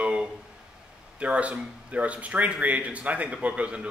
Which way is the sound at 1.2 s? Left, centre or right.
Centre.